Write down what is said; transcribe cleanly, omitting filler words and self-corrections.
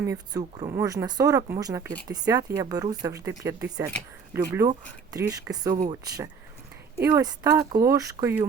цукру. Можна 40, можна 50, я беру завжди 50. Люблю трішки солодше. І ось так ложкою.